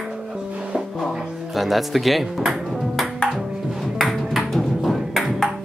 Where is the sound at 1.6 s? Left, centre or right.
Centre.